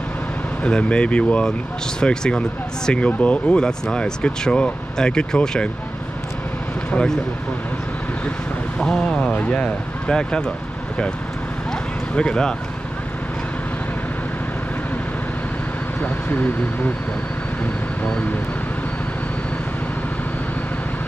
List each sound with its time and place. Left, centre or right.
0.7 s speech: centre
6.9 s speech: centre
8.7 s speech: centre
12.2 s speech: centre
16.0 s speech: left